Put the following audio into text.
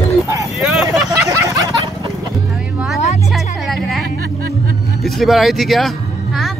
हमें बहुत अच्छा लग रहा है। पिछली बार आई थी क्या? हाँ।